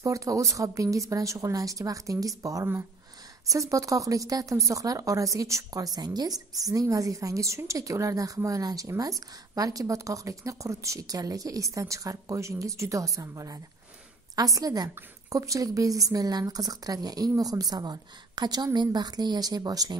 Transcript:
Sport va o'z hobbingiz bilan shug'ullanishga vaqtingiz bormi? Siz botqoqlikda timsohlar orasiga tushib qolsangiz, sizning vazifangiz shunchaki ulardan himoyalanish emas, balki botqoqlikni quritish ekanligi esdan chiqarib qo'yishingiz juda oson bo'ladi. Aslida, ko'pchilik biznesmenlarni qiziqtiradigan eng muhim savol: qachon men baxtli yashay boshlayman?